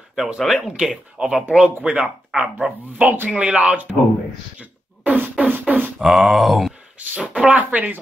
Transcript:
There was a little gif of a bloke with a revoltingly large penis. Just oh. Splaffing his